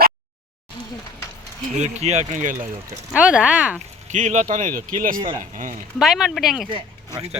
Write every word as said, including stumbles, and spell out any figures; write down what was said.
ಇದು ಕೀ ಹಾಕಂಗೆ ಇಲ್ಲ ಇದಕ್ಕೆ. ಹೌದಾ? ಕೀ ಇಲ್ಲ ತಾನೇ ಇದು? ಕೀಲೆಸ್ ತಾನೇ? ಹ್ಞೂ. ಬಾಯ್ ಮಾಡ್ಬಿಡಿ ಹಂಗೆ. ಅಷ್ಟೇ.